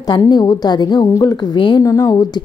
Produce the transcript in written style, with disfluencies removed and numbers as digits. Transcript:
தண்ணி ஊற்றாதீங்க, உங்களுக்கு வேணும்னா ஊற்றி.